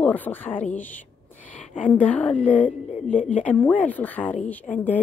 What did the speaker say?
في الخارج، عندها الأموال في الخارج، عندها.